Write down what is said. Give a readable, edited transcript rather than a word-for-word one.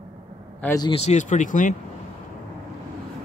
As you can see, it's pretty clean.